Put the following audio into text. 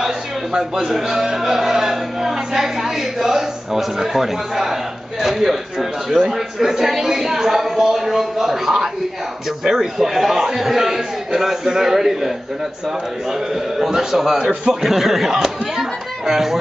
With my buzzers. Technically it does. I wasn't recording. Really? Technically, you drop a ball in your own cup. They're hot. They're very fucking hot. They're not ready then. They're not soft. Well, they're so hot. They're fucking very hot. Yeah. All right.